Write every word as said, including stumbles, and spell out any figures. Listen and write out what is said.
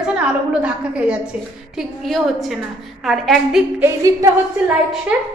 না, আলোগুলো ধাক্কা খেয়ে যাচ্ছে, ঠিক ইয়ে হচ্ছে না। আর একদিক এই দিকটা হচ্ছে লাইট শেড।